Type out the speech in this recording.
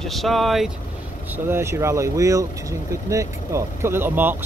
Side. So there's your alloy wheel, which is in good nick. Oh, a couple of little marks.